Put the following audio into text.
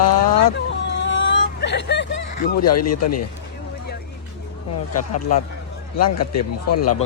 ด อยู่ผู้เดียวอีหลีตัวนี้ เออกระทัดรัดร่างกระเต็มคนละเบิง